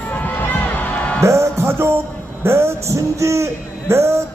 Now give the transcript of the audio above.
내 가족, 내 친지, 내